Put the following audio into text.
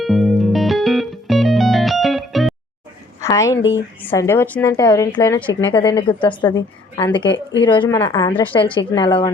Hi అండి, Sunday వచ్చిందంటే ఎవరింట్లో అయినా చికెనే కదండి గుర్తొస్తుంది. అందుకే ఈరోజు మన ఆంధ్ర స్టైల్ చికెన్ ఎలా.